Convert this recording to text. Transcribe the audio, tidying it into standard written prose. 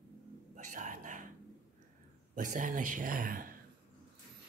Basa na. Basa na siya.